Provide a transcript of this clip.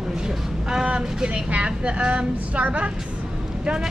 Do they have the Starbucks donut?